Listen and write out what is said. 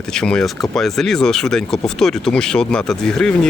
Чому я копаю залізо, швиденько повторю, тому що 1 та 2 гривні.